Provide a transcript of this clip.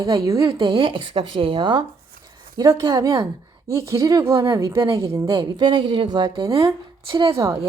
얘가 6일 때의 x값이에요. 이렇게 하면 이 길이를 구하면 윗변의 길이인데 윗변의 길이를 구할 때는 7에서